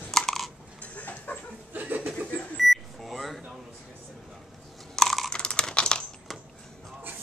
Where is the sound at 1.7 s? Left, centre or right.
Right.